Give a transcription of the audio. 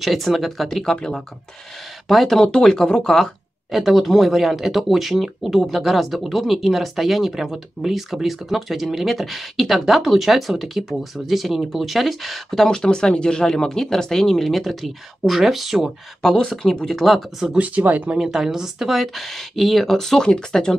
Получается ноготка 3 капли лака. Поэтому только в руках. Это вот мой вариант, это очень удобно, гораздо удобнее и на расстоянии прям вот близко-близко к ногтю 1 миллиметр. И тогда получаются вот такие полосы. Вот здесь они не получались, потому что мы с вами держали магнит на расстоянии миллиметра 3. Уже все, полосок не будет. Лак загустевает, моментально застывает и сохнет, кстати, он.